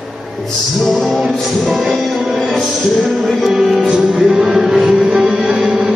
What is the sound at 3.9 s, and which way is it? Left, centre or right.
Music, centre.